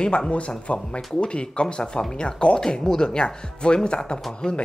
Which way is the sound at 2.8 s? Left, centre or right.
Left.